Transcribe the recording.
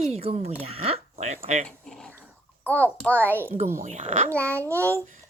이건 뭐야? 꼴꼴. 꼬꼬. 이건 뭐야? 나는.